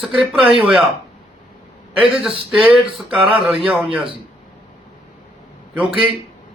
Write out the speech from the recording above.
سکرپٹ راہیں ہویا۔ ایہدے چ سٹیٹ سرکاراں رلیاں ہوئیاں سی، کیونکہ